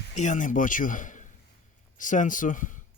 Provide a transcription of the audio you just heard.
Я не бачу сенсу.